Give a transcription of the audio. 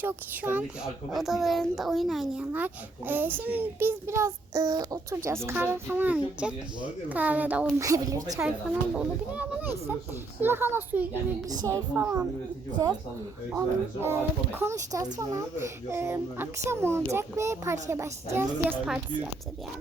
Çok iyi şu an odalarında oyun oynuyorlar. Şimdi biz biraz oturacağız. Kahve falan içeceğiz. Kahve de olmayabilir, çay falan da olabilir ama neyse. Lahana suyu gibi bir şey falan içeceğiz. Konuşacağız falan. Akşam olacak ve partiye başlayacağız. Yaz partisi yapacağız yani.